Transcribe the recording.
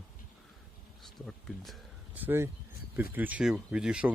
Ось так під цей підключив, відійшов.